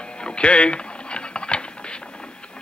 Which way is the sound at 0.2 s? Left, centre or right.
Left.